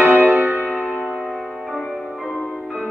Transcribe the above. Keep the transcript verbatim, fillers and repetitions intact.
(no speech)